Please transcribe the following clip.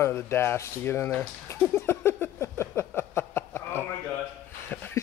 Of the dash to get in there. Oh my gosh.